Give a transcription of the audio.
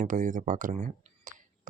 பதிவு தான் பார்க்குறேங்க.